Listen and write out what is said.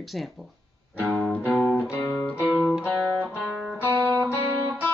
Example.